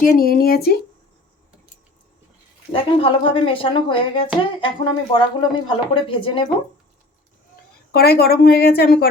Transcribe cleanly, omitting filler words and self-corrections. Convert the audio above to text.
নিয়ে নিয়েছি। দেখেন ভালোভাবে মেশানো হয়ে গেছে। এখন আমি বড়াগুলো ভালো করে ভেজে নেব। কড়াই গরম হয়ে গেছে, আমি।